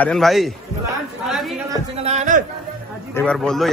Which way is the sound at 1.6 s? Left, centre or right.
Right.